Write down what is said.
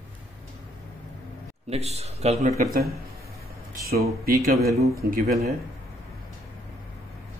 Next calculate करते हैं। सो P का वैल्यू गिवन है।